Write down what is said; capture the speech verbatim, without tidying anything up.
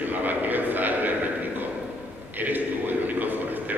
Llamaba Cleofás le replicó: ¿Eres tú el único forastero?